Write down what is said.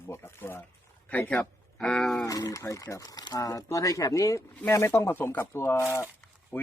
บวกกับตัว ไทยแคป มีไทยแคป ตัวไทยแคปนี้แม่ไม่ต้องผสมกับตัว